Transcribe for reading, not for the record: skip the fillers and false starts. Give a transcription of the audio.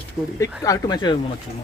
একটু আরেকটু ম্যাচুর মনে হচ্ছে।